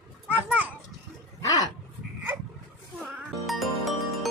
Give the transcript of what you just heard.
হ্যাঁ।